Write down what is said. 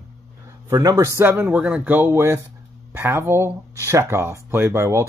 For number 7, we're going to go with Pavel Chekov, played by Walter.